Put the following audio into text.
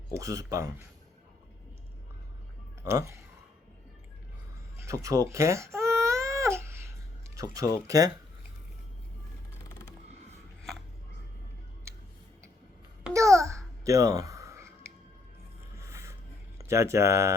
옥수수빵. 어? 촉촉해? 촉촉해? 너. 쪄. 짜잔.